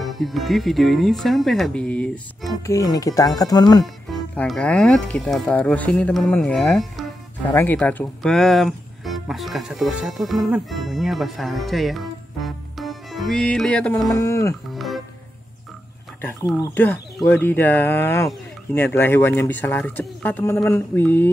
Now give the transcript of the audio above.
Ikuti video ini sampai habis. Oke, ini kita angkat teman-teman. Angkat, kita taruh sini teman-teman ya. Sekarang kita coba masukkan satu persatu teman-teman. Hewannya apa saja ya. Wih, lihat teman-teman. Ada kuda. Wadidaw. Ini adalah hewan yang bisa lari cepat teman-teman. Wih.